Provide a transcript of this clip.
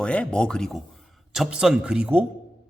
뭐 그리고 접선 그리고.